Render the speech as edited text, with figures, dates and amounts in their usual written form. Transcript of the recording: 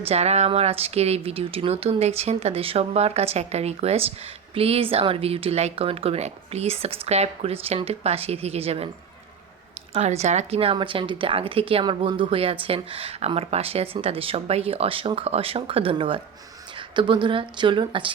যারা আমার আজকের এই ভিডিওটি নতুন দেখছেন তাদের সবার কাছে একটা রিকোয়েস্ট, প্লিজ আমার ভিডিওটি লাইক কমেন্ট করবেন, প্লিজ সাবস্ক্রাইব করে চ্যানেলটির পাশেই থেকে যাবেন। আর যারা কিনা আমার চ্যানেলটিতে আগে থেকে আমার বন্ধু হয়ে আছেন, আমার পাশে আছেন, তাদের সবাইকে অসংখ্য অসংখ্য ধন্যবাদ। তো বন্ধুরা, চলুন আজকে।